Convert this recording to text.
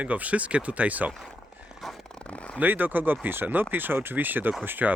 Wszystkie tutaj są. No i do kogo piszę? No piszę oczywiście do kościoła.